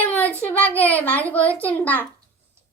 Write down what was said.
수박을 마시고 있습니다.